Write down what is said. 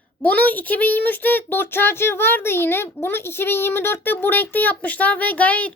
Bunu 2023'te Dodge Charger vardı yine. Bunu 2024'te bu renkte yapmışlar ve gayet